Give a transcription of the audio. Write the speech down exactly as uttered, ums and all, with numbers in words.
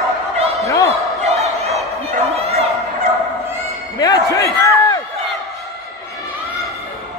Bra! Kom igjen, kjør!